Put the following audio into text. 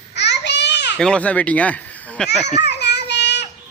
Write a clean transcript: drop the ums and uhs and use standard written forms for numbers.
எங்களோட தான் வெயிட்டிங்க.